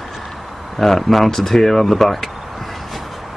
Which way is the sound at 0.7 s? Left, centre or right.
Centre.